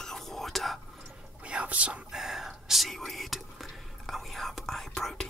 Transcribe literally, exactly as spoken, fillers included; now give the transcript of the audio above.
Of water, we have some uh, seaweed, and we have high protein.